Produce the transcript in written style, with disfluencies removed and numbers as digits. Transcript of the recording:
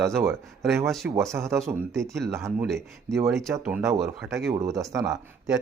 जवळ रहिवासी वसाहत असून तेथील लहान मुले दिवाळीच्या तोंडावर फटाके उडवत असताना त्या.